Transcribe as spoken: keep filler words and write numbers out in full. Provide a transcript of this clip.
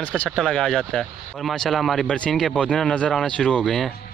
इसका छट्टा लगाया जाता है। और माशाल्लाह हमारी बरसीन के पौधे ना नज़र आना शुरू हो गए हैं।